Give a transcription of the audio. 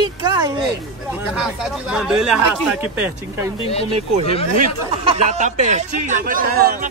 Picar ele. Mandou ele arrastar aqui pertinho, que aí não tem como ele correr muito. Já tá pertinho, já vai tomar.